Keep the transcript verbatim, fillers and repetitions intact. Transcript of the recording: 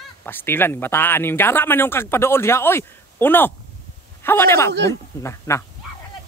Pastilan bataan yung gara man yung kagpaduol diha oy. Uno. Hawa di ba? Na na.